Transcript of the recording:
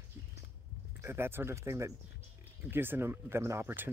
That sort of thing that gives them an opportunity.